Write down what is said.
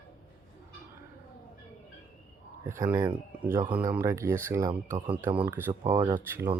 এখানে যখন আমরা গিয়েছিলাম তখন তেমন কিছু পাওয়া যাচ্ছিল না।